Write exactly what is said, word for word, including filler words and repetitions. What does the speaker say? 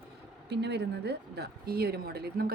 പിന്നെ വരുന്നത് ഇതാ ഈ ഒരു മോഡൽ. ഇത് നമുക്ക്.